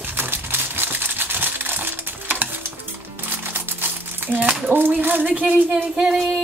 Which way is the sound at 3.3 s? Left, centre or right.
Right.